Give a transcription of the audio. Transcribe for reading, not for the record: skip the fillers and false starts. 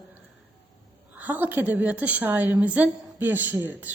Halk edebiyatı şairimizin bir şiiridir.